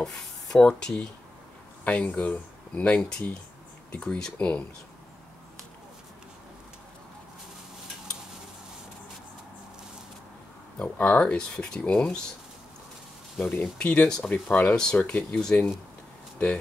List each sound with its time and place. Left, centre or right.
0.0 s speech: centre
1.9 s speech: left
10.8 s speech: centre
13.5 s speech: centre
14.3 s speech: left